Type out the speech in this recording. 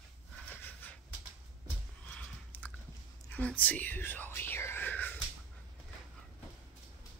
Let's see who's all here.